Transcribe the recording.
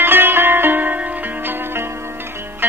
(no speech)